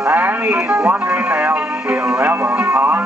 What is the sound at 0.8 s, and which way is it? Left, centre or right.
Music, centre.